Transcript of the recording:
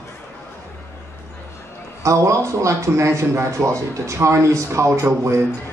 I would also like to mention that was the Chinese Culture Week.